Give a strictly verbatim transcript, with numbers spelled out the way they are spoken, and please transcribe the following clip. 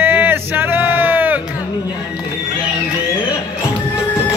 Shahrukh.